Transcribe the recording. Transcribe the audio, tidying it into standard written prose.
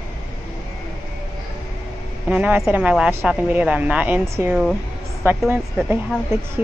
And I know I said in my last shopping video that I'm not into succulents, but they have the